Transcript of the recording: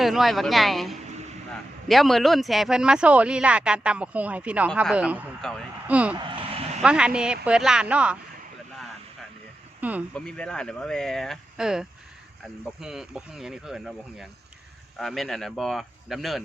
อหน่วยบักใหญ่ เดี๋ยวมือรุ่นสิให้เพิ่นมาโซ่ลีลาการตำบักฮุงให้พี่น้องเฮาเบิ่ง ตำบักหุ่งเก่าเลย บางหันนี้เปิดร้านเนาะ เปิดร้านค่ะนี่ บ่มีเวลาเดี๋ยวมาแวะ เออ อันบักหุ่งบักหุ่งหยังนี่เขาเอิ้นว่าบักหุ่งหยังแม่นอันนั้นบ่ดำเนิน